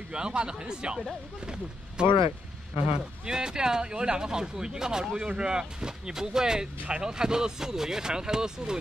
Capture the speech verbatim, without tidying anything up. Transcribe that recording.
圆画的很小。 All right. Uh huh. 因为这样有两个好处，一个好处就是你不会产生太多的速度，因为产生太多的速度。